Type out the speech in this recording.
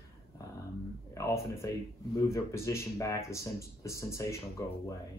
Often if they move their position back, the sensation will go away.